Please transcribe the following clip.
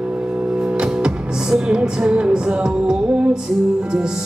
Sometimes I want to.